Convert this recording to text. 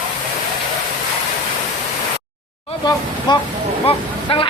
บอกตั้งหลาย